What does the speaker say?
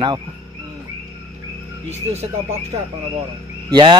Now. You still set that box trap on the bottom? Yeah.